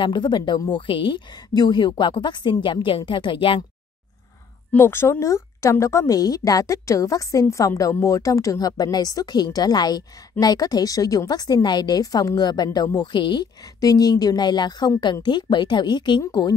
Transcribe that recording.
Đối với bệnh đậu mùa khỉ, dù hiệu quả của vaccine giảm dần theo thời gian. Một số nước, trong đó có Mỹ, đã tích trữ vaccine phòng đậu mùa trong trường hợp bệnh này xuất hiện trở lại, nay có thể sử dụng vaccine này để phòng ngừa bệnh đậu mùa khỉ. Tuy nhiên, điều này là không cần thiết bởi theo ý kiến của.